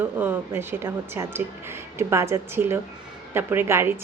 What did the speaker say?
সেটা হচ্ছে আদ্রিক একটু বাজাচ্ছিল, তারপরে গাড়ি।